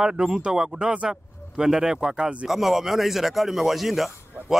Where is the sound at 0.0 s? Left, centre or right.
Centre.